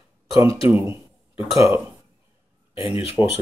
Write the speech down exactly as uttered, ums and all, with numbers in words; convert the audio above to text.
come through the cup, and you're supposed to.